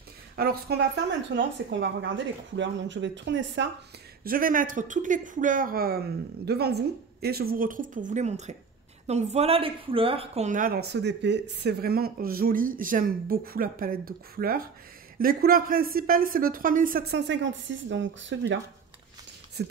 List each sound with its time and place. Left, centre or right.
0.4 s a woman's voice: right
4.2 s a woman's voice: right
19.6 s speech: right